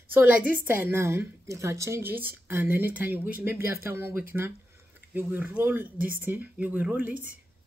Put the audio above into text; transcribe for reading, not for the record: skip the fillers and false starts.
So like this style now, you can change it, and anytime you wish, maybe after 1 week now, you will roll this thing, you will roll it.